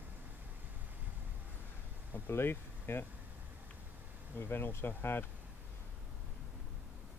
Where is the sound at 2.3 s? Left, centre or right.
Left.